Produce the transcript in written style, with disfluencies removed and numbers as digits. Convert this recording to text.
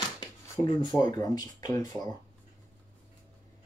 140 grams of plain flour.